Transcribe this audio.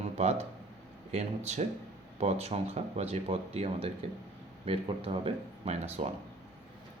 অনুপাত, এন হচ্ছে পদ সংখ্যা বা যে পদটি আমাদেরকে বের করতে হবে, -1।